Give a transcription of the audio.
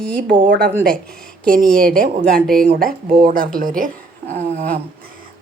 ഈ ബോർഡറിന്റെ കെനിയയുടെയും ഉഗാണ്ടയും കൂടെ ബോർഡറിലൊരു.